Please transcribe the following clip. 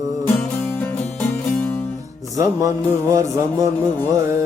Zaman mı var, zaman mı var?